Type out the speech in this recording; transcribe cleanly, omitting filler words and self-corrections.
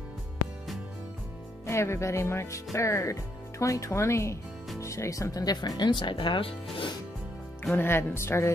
Hey everybody, March 3rd, 2020. Show you something different inside the house. I went ahead and started.